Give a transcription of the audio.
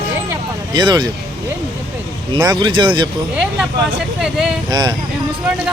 ఏదో ఒకటి చెప్పు. నా గురించి ఏదైనా చెప్పు. ఏందప్పా చెప్పేది? ఆ. మేము ముసలోళ్ళు.